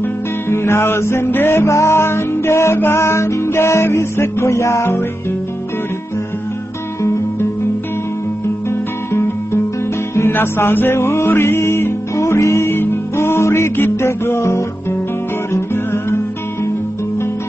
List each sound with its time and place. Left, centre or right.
0.5 s music: left
8.6 s guitar: left
10.1 s music: left